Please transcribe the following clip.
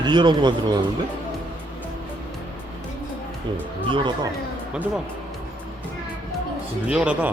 리얼하게 만들어놨는데? 어, 리얼하다. 만져봐. 리얼하다.